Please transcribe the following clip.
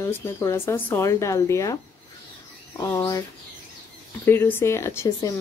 उसमें थोड़ा सा सॉल्ट डाल दिया और फिर उसे अच्छे से।